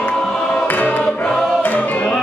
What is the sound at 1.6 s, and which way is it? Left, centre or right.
Music, left.